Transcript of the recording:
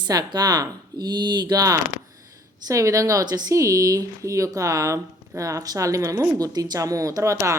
ఇసక, ఈగ. సో ఈ విధంగా వచ్చేసి ఈ యొక్క అక్షరాల్ని మనము గుర్తించాము. తర్వాత.